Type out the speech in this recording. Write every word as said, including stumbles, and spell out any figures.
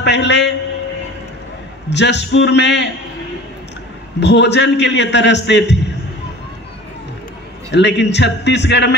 पहले जशपुर में भोजन के लिए तरसते थे, लेकिन छत्तीसगढ़ में।